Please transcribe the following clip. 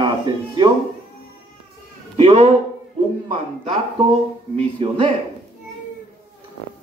Ascensión dio un mandato misionero.